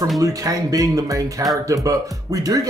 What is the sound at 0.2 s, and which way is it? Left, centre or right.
Speech, right.